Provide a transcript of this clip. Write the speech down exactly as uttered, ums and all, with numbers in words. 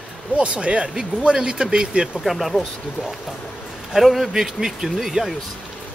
Det var så här, vi går en liten bit ner på gamla Rostogatan. Här har de byggt mycket nya hus.